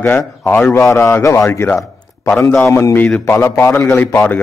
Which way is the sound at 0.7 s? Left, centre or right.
Left.